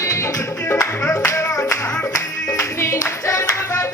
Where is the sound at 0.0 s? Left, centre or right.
Left.